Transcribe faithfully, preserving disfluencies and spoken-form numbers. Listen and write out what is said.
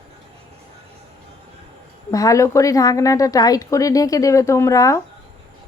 ভালো করে ঢাকনাটা টাইট করে ঢেকে দেবে তোমরাও।